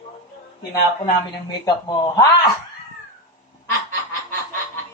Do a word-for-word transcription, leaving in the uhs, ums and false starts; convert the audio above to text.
Tinapon namin ang makeup mo. Ha?